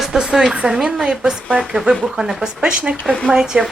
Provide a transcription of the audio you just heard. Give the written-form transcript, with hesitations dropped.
Стосується мінної безпеки, вибухонебезпечних предметів.